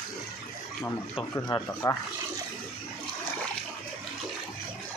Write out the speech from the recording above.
Maj mam taug kwj ha rov qab.